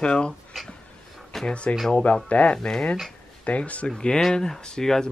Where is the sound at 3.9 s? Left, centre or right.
Centre.